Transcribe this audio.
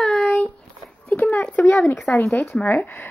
Night. Say good night. So we have an exciting day tomorrow.